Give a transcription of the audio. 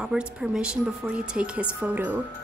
Robert's permission before you take his photo.